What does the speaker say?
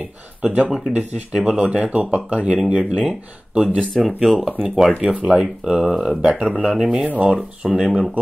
तो जब उनकी डिसीज स्टेबल हो जाए तो वो पक्का हियरिंग एड लें, तो जिससे उनके अपनी quality of life better बनाने में और सुनने में उनको।